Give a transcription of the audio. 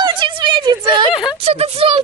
Лучик светится! Что-то солнце.